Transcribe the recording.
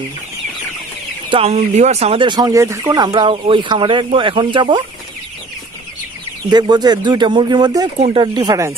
তো ভিউয়ার্স আমাদের সঙ্গে থাকুন, আমরা ওই খামারে এখন যাব, দেখবো যে দুইটা মুরগির মধ্যে কোনটার ডিফারেন্স।